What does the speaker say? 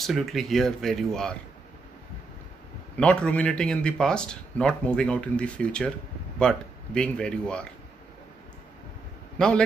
Absolutely here where you are. Not ruminating in the past, not moving out in the future, but being where you are. Now let